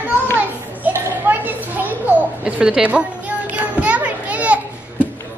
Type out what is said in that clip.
No, it's for this table. It's for the table? You never get it.